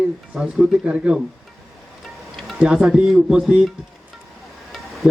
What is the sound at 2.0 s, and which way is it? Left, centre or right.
Music, centre.